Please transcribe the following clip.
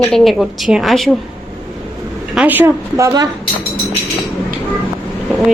টেঙ্গে করছে। আসো আসো বাবা।